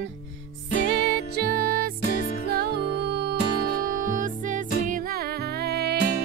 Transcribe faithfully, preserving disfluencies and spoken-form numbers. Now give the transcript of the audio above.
Sit just as close as we like.